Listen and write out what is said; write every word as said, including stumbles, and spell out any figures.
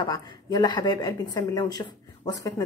يلا حبايب قلبي نسمي الله ونشوف وصفتنا.